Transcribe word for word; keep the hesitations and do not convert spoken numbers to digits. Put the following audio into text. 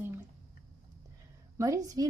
Ними. Марі.